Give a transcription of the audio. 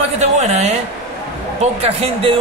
Que esté buena, ¿eh? Poca gente.